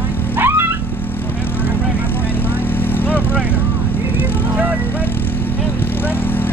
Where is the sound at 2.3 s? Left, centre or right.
Left.